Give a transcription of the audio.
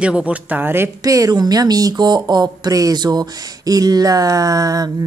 Devo portare. Per un mio amico ho preso il